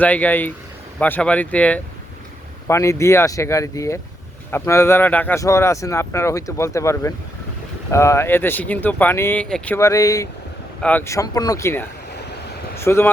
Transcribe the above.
জায়গায় বাসা বাড়িতে পানি দিয়ে আসে গাড়ি দিয়ে। আপনারা যারা ঢাকা শহরে আছেন আপনারা হয়তো বলতে পারবেন, এদেশে কিন্তু পানি একেবারেই সম্পূর্ণ কিনা, শুধুমাত্র।